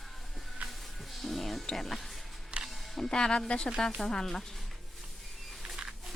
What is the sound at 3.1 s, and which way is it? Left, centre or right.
Speech, centre.